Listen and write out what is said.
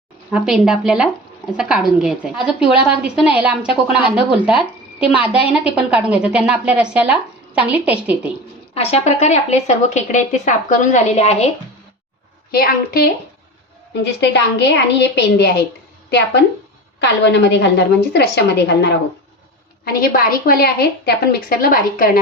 हा पेंदा आपल्याला असा काढून घ्यायचा आहे. हा जो पिवळा भाग दिसतो ना, याला आमच्या कोकणात मादं बोलतात. ते मादं आहे ना, ते पण काढून घ्यायचं, त्यांना आपल्या रश्श्याला चांगली टेस्ट येते. अशा प्रकारे आपले सर्व खेकडे ते साफ करून झालेले आहेत. हे अंगठे म्हणजेच ते डांगे आणि हे पेंदे आहेत, ते आपण कालवणामध्ये घालणार म्हणजेच रश्श्यामध्ये घालणार आहोत. आणि हे बारीकवाले आहेत ते आपण मिक्सरला बारीक करणार.